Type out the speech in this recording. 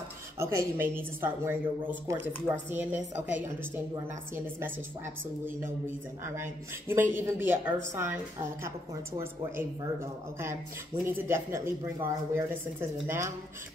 Okay, you may need to start wearing your rose quartz if you are seeing this. Okay, you understand you are not seeing this message for absolutely no reason. All right. You may even be an earth sign, Capricorn, Taurus, or a Virgo. Okay, we need to definitely bring our awareness into the now.